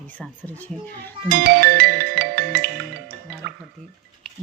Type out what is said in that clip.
સાસરી છે, તો હું ત્યાં ગઈ છું. તો હું તમને વારાફરતી.